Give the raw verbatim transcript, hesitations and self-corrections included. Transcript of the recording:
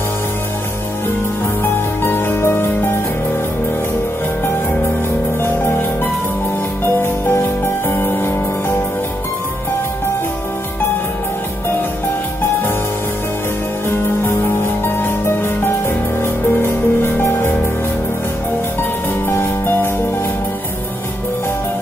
(no speech)